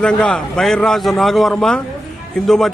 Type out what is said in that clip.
విధంగా బైర్రాజు నాగవర్మ హిందూ.